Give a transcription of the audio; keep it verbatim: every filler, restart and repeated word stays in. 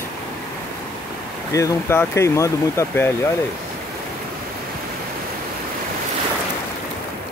E não tá queimando muito a pele, olha isso.